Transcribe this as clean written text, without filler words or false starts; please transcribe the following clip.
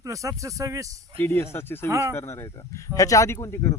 आपलं 726. TDS 726 करणार आहे का? ह्याच्या आधी कोणती करत?